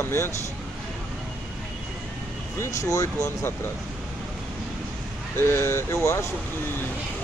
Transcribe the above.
28 anos atrás. Eu acho que